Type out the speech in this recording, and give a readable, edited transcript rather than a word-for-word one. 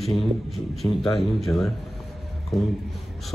Da Índia, né? Com